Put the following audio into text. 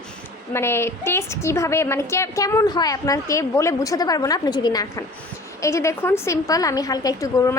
মানে টেস্ট কীভাবে মানে কেমন হয় আপনাকে বলে বোঝাতে পারবো না আপনি যদি না খান। এই যে দেখুন সিম্পল, আমি হালকা একটু গরুর।